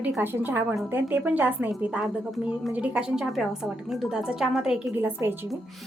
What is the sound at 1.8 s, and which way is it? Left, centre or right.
A woman's voice, centre.